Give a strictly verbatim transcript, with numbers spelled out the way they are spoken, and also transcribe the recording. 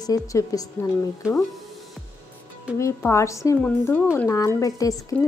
చేసి చూపిస్తున్నాను మీకు. ఇవి పాట్స్ని ముందు నానబెట్టేసుకుని.